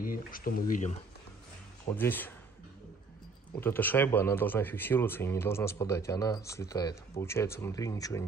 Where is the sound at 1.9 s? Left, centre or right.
Centre.